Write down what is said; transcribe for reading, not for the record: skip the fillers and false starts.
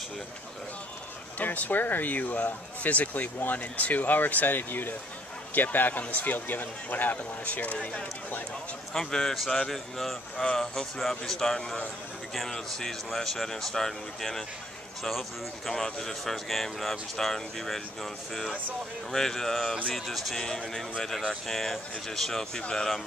Year. So. Darius, where are you physically, 1 and 2? How excited are you to get back on this field given what happened last year that you didn't get to play much? I'm very excited. You know, hopefully I'll be starting the beginning of the season. Last year I didn't start in the beginning. So hopefully we can come out to this first game and I'll be starting, be ready to be on the field. I'm ready to lead this team in any way that I can and just show people that I'm